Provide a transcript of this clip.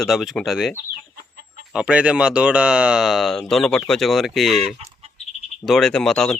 దబ్బుచుకుంటుంది. అప్పుడైతే మా దూడ పట్టుకొచ్చే కొందరికి దూడైతే మా తాతను.